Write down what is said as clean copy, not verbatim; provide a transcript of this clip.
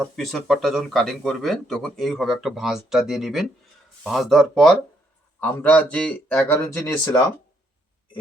পিছন পাটটা যখন কাটিং করবেন তখন এইভাবে একটা ভাঁজটা দিয়ে নেবেন। ভাঁজ দেওয়ার পর আমরা যে 11 ইঞ্চি নিয়েছিলাম,